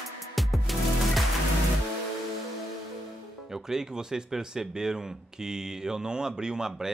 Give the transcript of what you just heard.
Eu creio que vocês perceberam que eu não abri uma brecha.